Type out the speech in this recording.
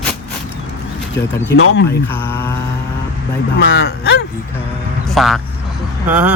เจอกันคลิปต่อไปครับบ๊ายบาย มา สวัสดีครับ ฝาก